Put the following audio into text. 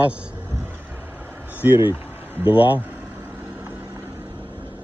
Раз. Сірий два.